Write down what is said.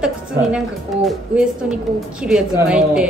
た靴になんかこうウエストにこう切るやつ巻いて。